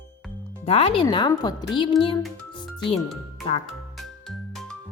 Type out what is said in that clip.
Далі нам потрібні стіни. Так.